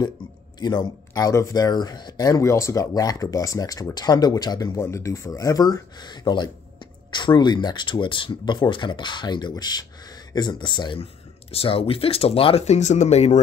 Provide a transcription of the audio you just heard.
You know, out of there. And we also got Raptor Bus next to Rotunda, which I've been wanting to do forever. You know, like truly next to it. Before it was kind of behind it, which isn't the same. So we fixed a lot of things in the main room.